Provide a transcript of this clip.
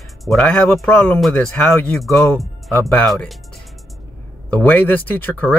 What I have a problem with is how you go about it. The way this teacher corrects.